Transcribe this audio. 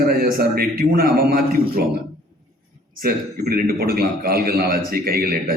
ராஜா சாருடைய டியூனை அவன் மாற்றி விட்டுருவாங்க. சார் இப்படி ரெண்டு போட்டுக்கலாம், கால்கள் நாலாச்சு கைகள் எட்டாச்சு.